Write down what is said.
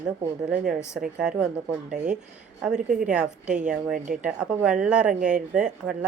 കൂടുതൽ നഴ്സറിക്കാർ വന്ന് കൊണ്ടുപോയി അവർക്ക് ഗ്രാഫ്റ്റ് ചെയ്യാൻ വേണ്ടിയിട്ട്. അപ്പോൾ വെള്ളം ഇറങ്ങരുത്, വെള്ളം.